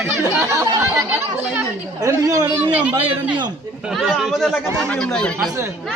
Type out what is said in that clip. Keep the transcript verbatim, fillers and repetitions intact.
এটা নিয়ম, এটা নিয়ম ভাই, এটা নিয়ম। আমাদের এলাকাতে নিয়ম নাই। আছে।